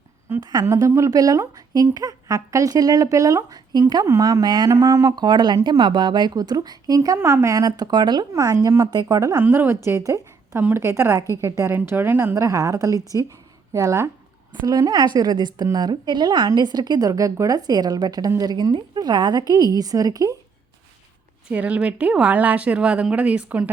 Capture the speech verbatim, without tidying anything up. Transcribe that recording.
అంతా అన్నదమ్ముల పిల్లలు, ఇంకా అక్కల చెల్లెళ్ళ పిల్లలు, ఇంకా మా మేనమామ కోడలు అంటే మా బాబాయ్ కూతురు, ఇంకా మా మేనత్త కోడలు, మా అంజమ్మ అత్తయ్య కోడలు అందరూ వచ్చి అయితే తమ్ముడికైతే రాఖీ కట్టారని చూడండి. అందరూ హారతలు ఇచ్చి ఎలా అసలునే ఆశీర్వదిస్తున్నారు. చెల్లెలు ఆండేశ్వరికి దుర్గకు కూడా చీరలు పెట్టడం జరిగింది. రాధకి ఈశ్వరికి చీరలు పెట్టి వాళ్ళ ఆశీర్వాదం కూడా తీసుకుంటారు.